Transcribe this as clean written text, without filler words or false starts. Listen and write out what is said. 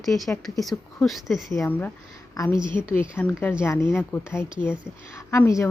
এসে একটা কিছু খুঁজতেছি আমরা। আমি যেহেতু এখানকার জানি না কোথায় কি আছে, আমি যেমন।